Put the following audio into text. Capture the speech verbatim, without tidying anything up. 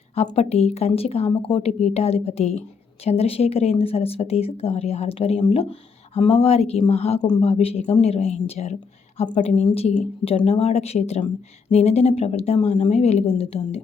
అప్పటి కంచి కామకోటి పీఠాధిపతి చంద్రశేఖరేంద్ర సరస్వతి గారి ఆధ్వర్యంలో అమ్మవారికి మహాకుంభాభిషేకం నిర్వహించారు. అప్పటి నుంచి జొన్నవాడ క్షేత్రం దినదిన ప్రవర్ధమానమై వెలుగొందుతోంది.